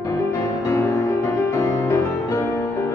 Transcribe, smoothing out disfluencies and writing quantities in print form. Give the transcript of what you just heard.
(no speech)